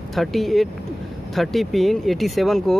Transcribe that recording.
38 30 pin 87 को।